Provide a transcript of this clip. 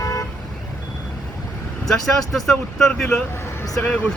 जशास तसं उत्तर दिलं की सगळ्या गोष्टी.